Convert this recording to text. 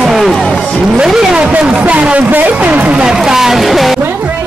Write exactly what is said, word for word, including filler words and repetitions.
Lydia from San Jose finishing at five K.